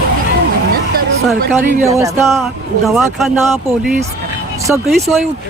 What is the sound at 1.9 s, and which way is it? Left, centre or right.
Speech, centre.